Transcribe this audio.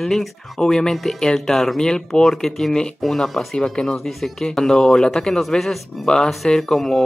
Links, obviamente el Tarmiel, porque tiene una pasiva que nos dice que cuando le ataquen dos veces va a ser como